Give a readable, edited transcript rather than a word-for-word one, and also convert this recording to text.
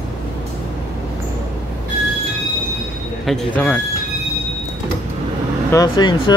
开启车门，说事情吃。